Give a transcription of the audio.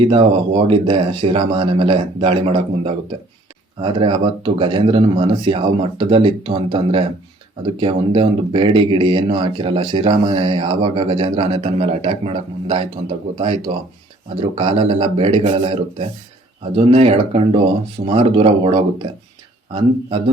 ಸೀದಾ ಹೋಗಿದ್ದೆ ಶ್ರೀರಾಮ ಆನೆ ಮೇಲೆ ದಾಳಿ ಮಾಡೋಕ್ಕೆ ಮುಂದಾಗುತ್ತೆ. ಆದರೆ ಅವತ್ತು ಗಜೇಂದ್ರನ ಮನಸ್ಸು ಯಾವ ಮಟ್ಟದಲ್ಲಿತ್ತು ಅಂತಂದರೆ, ಅದಕ್ಕೆ ಒಂದೇ ಒಂದು ಬೇಡಿ ಗಿಡಿ ಏನೂ ಹಾಕಿರಲ್ಲ. ಶ್ರೀರಾಮ ಯಾವಾಗ ಗಜೇಂದ್ರ ಆನೆ ತನ್ನ ಮೇಲೆ ಅಟ್ಯಾಕ್ ಮಾಡೋಕ್ಕೆ ಮುಂದಾಯಿತು ಅಂತ ಗೊತ್ತಾಯಿತು, ಅದ್ರ ಕಾಲಲ್ಲೆಲ್ಲ ಬೇಡಿಗಳೆಲ್ಲ ಇರುತ್ತೆ, ಅದನ್ನೇ ಎಳ್ಕೊಂಡು ಸುಮಾರು ದೂರ ಓಡೋಗುತ್ತೆ. ಅದು.